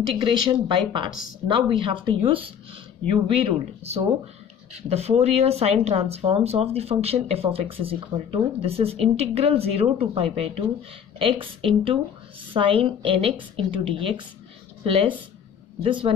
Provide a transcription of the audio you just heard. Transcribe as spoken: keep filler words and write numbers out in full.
Integration by parts. Now we have to use U V rule. So the Fourier sine transforms of the function f of x is equal to, this is integral zero to pi by two x into sine nx into dx plus this one.